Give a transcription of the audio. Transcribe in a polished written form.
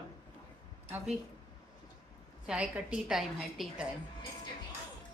अभी चाय का टी टाइम है, टी टाइम।